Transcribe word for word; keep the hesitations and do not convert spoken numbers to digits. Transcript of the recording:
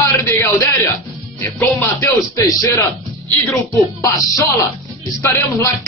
De Gaudéria, e com Matheus Teixeira e Grupo Pachola, estaremos lá.